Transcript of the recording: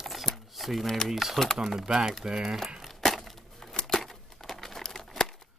So let's see, maybe he's hooked on the back there.